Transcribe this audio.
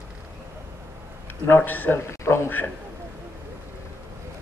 Not self-promotion.